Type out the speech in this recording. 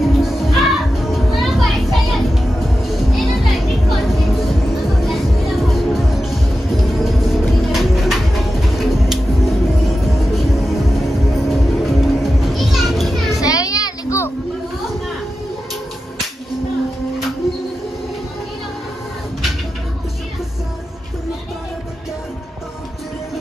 Sayaw niya, ligo.